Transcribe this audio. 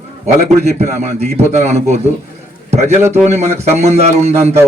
వాళ్ళకు కూడా చెప్పిన, మనం దిగిపోతాం అనుకోవద్దు, ప్రజలతోని మనకు సంబంధాలు ఉన్నంత.